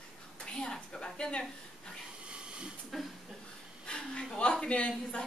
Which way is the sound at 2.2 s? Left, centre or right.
Right.